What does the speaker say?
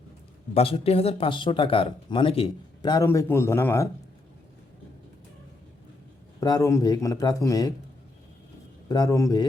62,500 টাকার মানে কি প্রারম্ভিক মূলধন, আমার প্রারম্ভিক মানে প্রাথমিক, প্রারম্ভিক।